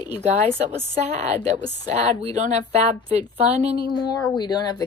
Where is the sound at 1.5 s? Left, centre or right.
Right.